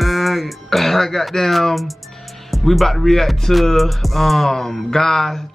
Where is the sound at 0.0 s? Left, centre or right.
Centre.